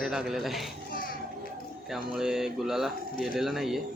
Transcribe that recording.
लागलेला आहे, त्यामुळे गुलाला गेलेला नाही आहे.